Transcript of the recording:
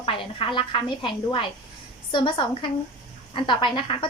ไปเลยนะคะ ราคาไม่แพงด้วย ส่วนผสม อันต่อไปนะคะก็